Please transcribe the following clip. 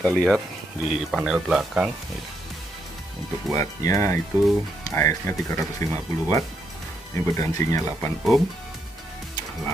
Kita lihat di panel belakang ya. Untuk wattnya itu AS-nya 350 watt, impedansinya 8 ohm.